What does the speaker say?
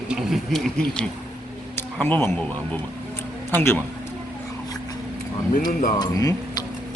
한 번만 먹어봐, 한 번만. 한 개만. 안 믿는다. 응?